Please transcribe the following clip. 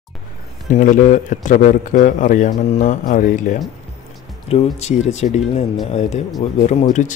നിങ്ങളിൽ എത്ര പേർക്ക് അറിയാമെന്ന് അറിയില്ല, ഒരു ചീരച്ചെടിയിൽ നിന്ന്, അതായത് വെറും ഒരു